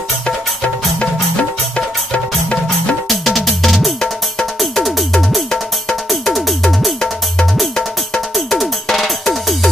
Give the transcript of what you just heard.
(no speech)